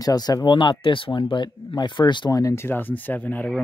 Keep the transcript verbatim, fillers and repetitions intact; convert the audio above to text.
two thousand seven. Well, not this one, but my first one in two thousand seven at a